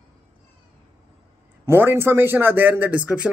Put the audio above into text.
More information are there in the description.